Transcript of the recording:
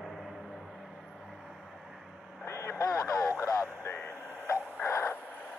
Mono Grande Box.